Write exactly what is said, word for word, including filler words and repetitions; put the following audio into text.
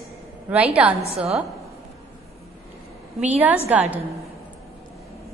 Right answer, Meera's Garden.